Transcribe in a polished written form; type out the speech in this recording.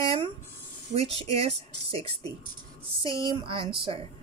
M, which is 60. Same answer.